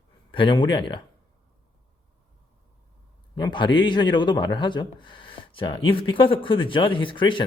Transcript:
변형물이 아니라 그냥 variation이라고도 말을 하죠. 자, if Picasso could judge his creation.